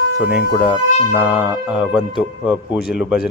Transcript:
So నేను కూడా నా వంతు పూజలు భజన.